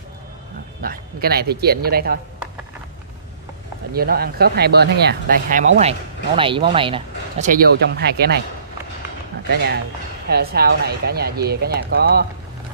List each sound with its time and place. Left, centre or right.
0.8 s speech: right
3.9 s speech: right
9.5 s speech: right